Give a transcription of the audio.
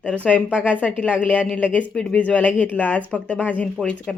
तर स्वयंपाकासाठी लागले आणि लगेच पीठ भिजवायला घेतलं. आज फक्त भाजी आणि पोळीच करणार.